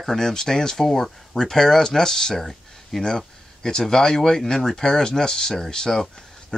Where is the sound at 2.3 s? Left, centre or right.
Centre.